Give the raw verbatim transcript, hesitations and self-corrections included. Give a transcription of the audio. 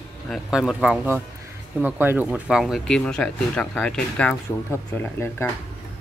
Đấy, quay một vòng thôi. Nhưng mà quay đủ một vòng thì kim nó sẽ từ trạng thái trên cao xuống thấp rồi lại lên cao.